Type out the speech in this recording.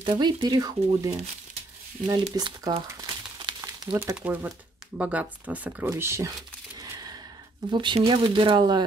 Цветовые переходы на лепестках. Вот такое вот богатство, сокровище. В общем, я выбирала